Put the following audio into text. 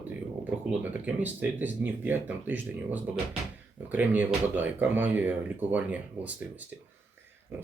У прохолодне таке місце, і десь днів 5, там тиждень, у вас буде кремнієва вода, яка має лікувальні властивості.